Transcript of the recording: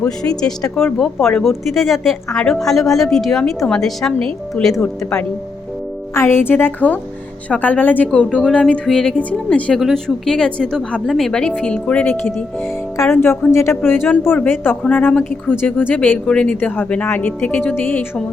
অবশ্যই চেষ্টা করব পরবর্তীতে যাতে আরও ভালো ভালো ভিডিও আমি তোমাদের সামনে তুলে ধরতে পারি। আর এই যে দেখো, সকালবেলা যে কৌটোগুলো আমি ধুয়ে রেখেছিলাম না, সেগুলো শুকিয়ে গেছে, তো ভাবলাম এবারই ফিল করে রেখে দিই, কারণ যখন যেটা প্রয়োজন পড়বে তখন আর আমাকে খুঁজে খুঁজে বের করে নিতে হবে না। আগের থেকে যদি এই সমস্ত